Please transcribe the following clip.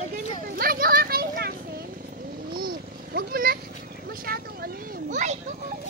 Magawa kayo castle. Huwag mo na masyadong ano yun. Uy, kukunin.